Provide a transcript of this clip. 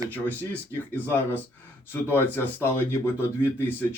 Російських, і зараз ситуація стала нібито 2 тисячі.